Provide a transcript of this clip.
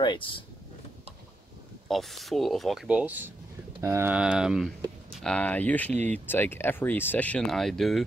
Crates are full of hockey balls. I usually take every session I do.